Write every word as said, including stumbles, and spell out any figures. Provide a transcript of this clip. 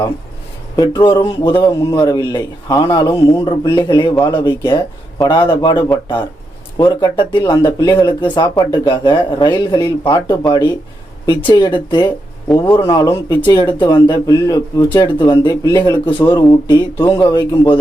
பெற்றோரும் உதவ முன்வரவில்லை. ஆனாலும் மூன்று பிள்ளைகளை வாழ வைக்க படாத பாடுபட்டார். ஒரு கட்டத்தில் அந்த பிள்ளைகளுக்கு சாப்பாட்டுக்காக ரயில்களில் பாட்டு பாடி பிச்சை எடுத்து ஒவ்வொரு நாளும் பிச்சை எடுத்து வந்த பிள்ளை பிச்சை எடுத்து வந்து பிள்ளைகளுக்கு சோறு ஊட்டி தூங்க வைக்கும் போது.